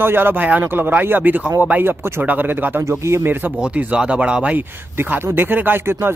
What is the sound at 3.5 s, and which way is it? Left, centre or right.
Speech, centre.